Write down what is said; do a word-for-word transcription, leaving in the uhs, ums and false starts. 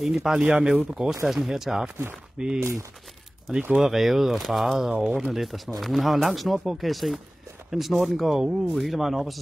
Egentlig bare lige er med ude på gårdspladsen her til aften. Vi har lige gået og revet og faret og ordnet lidt og sådan noget. Hun har en lang snor på, kan I se. Den snor, den går uh, hele vejen op, og så.